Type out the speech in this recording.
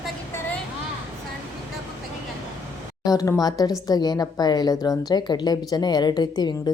ತೆಗಿತಾರೆ, ಸಣ್ಣ ಬೀಜಗೂ ತೆಗಿತಾರೆ. ಅವ್ರನ್ನ ಮಾತಾಡಿಸ್ದಾಗ ಏನಪ್ಪ ಹೇಳಿದ್ರು ಅಂದರೆ, ಕಡಲೆ ಬೀಜನ ಎರಡು ರೀತಿ.